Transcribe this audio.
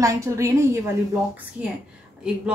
Line चल रही है ना, ये वाली ब्लॉक्स की है, एक ब्लॉक।